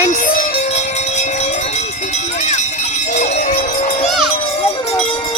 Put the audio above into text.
Friends.